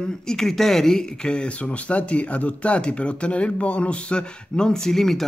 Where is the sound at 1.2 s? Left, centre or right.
Left.